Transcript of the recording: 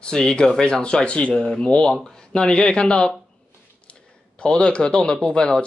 是一个非常帅气的魔王。那你可以看到头的可动的部分哦。